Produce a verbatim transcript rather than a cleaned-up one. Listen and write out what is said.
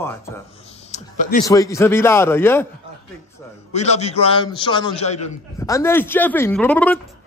Quieter. But this week it's going to be louder, yeah? I think so. We love you, Graham. Shine on, Jaden. And there's Jevin.